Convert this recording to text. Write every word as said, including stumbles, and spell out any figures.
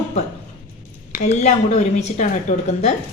ഉപ്പ് എല്ലാം കൂടെ ഒരുമിച്ചിട്ടാണ് ഇട്ട് കൊടുക്കുന്നത്.